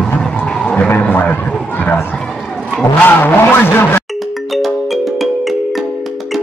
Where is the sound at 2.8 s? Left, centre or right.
Left.